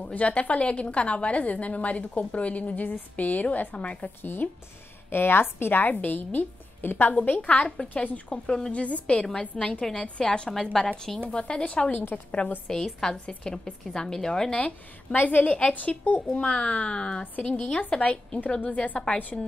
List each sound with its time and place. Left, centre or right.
0.1 s a woman's voice: left
4.2 s a woman's voice: left
5.1 s a woman's voice: left
5.9 s a woman's voice: left
7.2 s a woman's voice: left
8.5 s speech: centre
8.7 s a woman's voice: left
11.9 s a woman's voice: left
12.6 s speech: centre
13.2 s speech: left
14.5 s a woman's voice: left
16.3 s a woman's voice: left